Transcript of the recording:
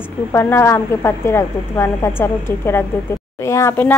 इसके ऊपर ना आम के पत्ते रख दो। तो मैंने कहा चलो ठीक है रख देते। तो यहाँ पे ना।